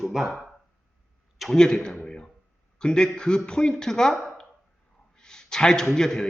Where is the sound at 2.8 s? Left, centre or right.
Centre.